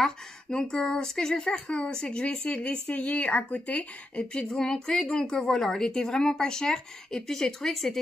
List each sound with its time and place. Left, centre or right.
0.0 s speech: centre